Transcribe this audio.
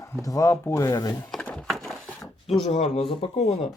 Два пуери. Дуже гарно запаковано.